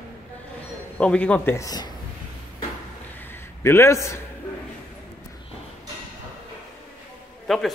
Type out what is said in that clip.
Vamos ver o que acontece. Beleza? Então, pessoal.